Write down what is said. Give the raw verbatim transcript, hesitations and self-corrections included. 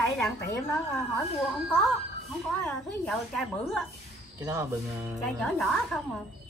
Tại đằng tiệm nó hỏi mua không có, không có thứ dầu chai bự á. Cái đó bên chai nhỏ nhỏ không à.